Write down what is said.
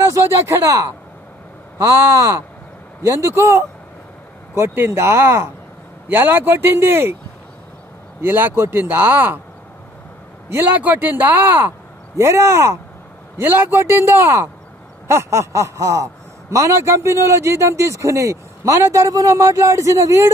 సరస్వతి ఎక్కడా? ఎందుకు కొట్టిందా? ఎలా కొట్టింది? ఇలా కొట్టిందా? ఇలా కొట్టిందా? ఏరా ఇలా కొట్టిందా? మన కంపెనీలో జీతం తీసుకుని మన తరపున మాట్లాడిసిన వీడు.